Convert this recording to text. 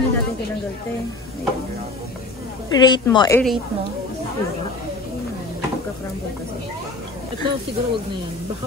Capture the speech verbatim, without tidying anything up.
Hindi natin tinanggal, te. Ayan. Rate mo, i-rate mo. Magka-crumble kasi. Ito, siguro wag na yan. Baka.